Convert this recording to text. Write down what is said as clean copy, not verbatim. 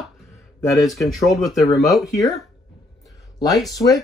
That is controlled with the remote here. Light switch.